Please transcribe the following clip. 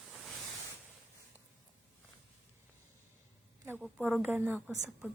Nagpupurga na ako sa pag.